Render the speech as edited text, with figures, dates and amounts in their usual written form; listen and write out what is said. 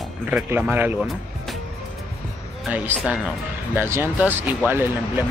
Reclamar algo, ¿no? Ahí están, ¿no? Las llantas, igual el emblema.